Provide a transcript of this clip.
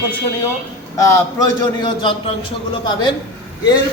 আকর্ষণীয় প্রয়োজনীয় যন্ত্রাংশগুলো পাবেন। এর।